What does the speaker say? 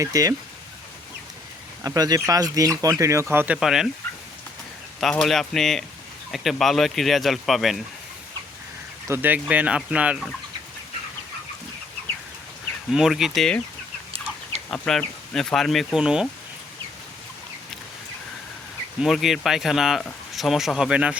আপনারা যে 5 দিন কন্টিনিউ খাওয়াতে পারেন, তাহলে আপনি একটা ভালো একটি রেজাল্ট পাবেন। তো দেখবেন আপনার মুরগিতে, আপনার ফার্মে কোনো মুরগির পায়খানা সমস্যা হবে না।